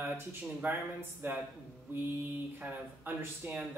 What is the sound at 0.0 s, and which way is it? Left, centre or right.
Speech, right.